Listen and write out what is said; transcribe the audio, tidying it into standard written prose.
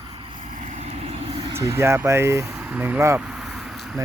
ฉีดยาไปหนึ่งรอบ